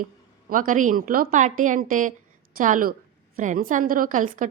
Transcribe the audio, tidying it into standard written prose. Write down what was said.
ఒకరి ఇంట్లో పార్టీ అంటే చాలు ఫ్రెండ్స్ అందరూ కలిసికట్టు.